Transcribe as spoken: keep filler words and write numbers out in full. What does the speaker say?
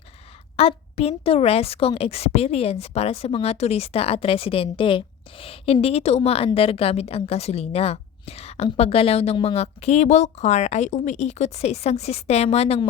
At pintoreskong experience para sa mga turista at residente. Hindi ito umaandar gamit ang gasolina. Ang paggalaw ng mga cable car ay umiikot sa isang sistema ng.